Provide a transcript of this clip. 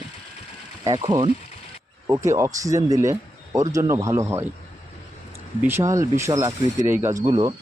এখন ওকে অক্সিজেন দিলে ওর জন্য ভালো হয়। বিশাল বিশাল আকৃতির এই গাছগুলো।